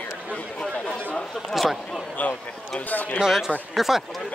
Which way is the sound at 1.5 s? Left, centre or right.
Centre.